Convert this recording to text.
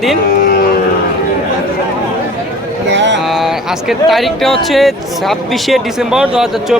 দিন। আর আজকের তারিখটা হচ্ছে 26শে ডিসেম্বর 2024।